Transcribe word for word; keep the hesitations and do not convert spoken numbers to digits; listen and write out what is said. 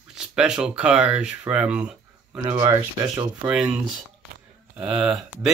Special cars from one of our special friends, uh,